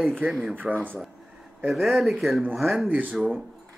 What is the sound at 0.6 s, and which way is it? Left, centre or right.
Speech, right.